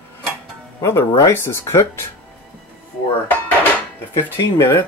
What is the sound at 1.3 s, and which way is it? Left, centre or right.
Speech, left.